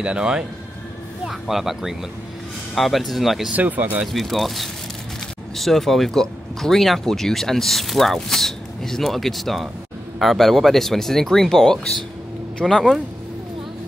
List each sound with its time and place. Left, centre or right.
0.0 s speech: centre
1.2 s speech: centre
3.5 s speech: right
4.1 s speech: centre
12.6 s speech: centre